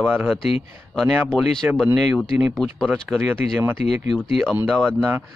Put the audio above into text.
સવાર હતી અને આ પોલીસે બંને યુવતીની પૂછપરછ કરી હતી, જેમાંથી એક યુવતી અમદાવાદના.